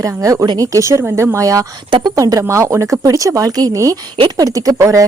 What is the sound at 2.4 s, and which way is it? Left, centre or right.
Speech, right.